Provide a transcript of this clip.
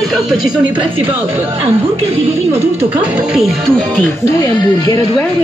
Coop ci sono i prezzi pop. Hamburger di bovino adulto Coop per tutti. Due hamburger a 2,99 euro.